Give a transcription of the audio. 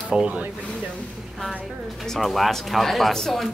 Folded. It's our last calc class.